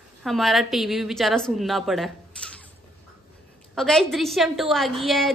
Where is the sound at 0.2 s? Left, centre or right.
Centre.